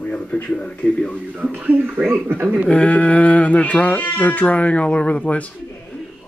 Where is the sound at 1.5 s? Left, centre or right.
Right.